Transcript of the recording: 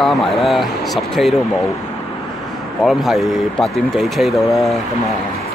加埋咧10K 都冇，我諗係8點幾 K 到啦，咁啊。